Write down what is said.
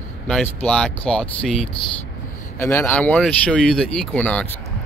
Nice black cloth seats. And then I wanted to show you the Equinox.